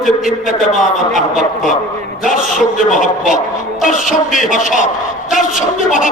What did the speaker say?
ইন্নাকা মা মান আহবাবতা, যার সঙ্গে মহব্বত তার সঙ্গে হাসর, যার সঙ্গে।